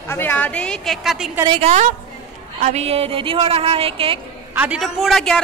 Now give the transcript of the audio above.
अभी आदि cake cutting करेगा। अभी ये रेडी हो रहा है केक। आदि तो पूरा 11।